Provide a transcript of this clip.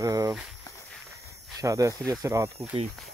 शायद ऐसे जैसे रात को कोई।